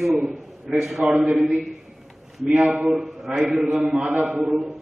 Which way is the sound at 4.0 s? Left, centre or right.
Right.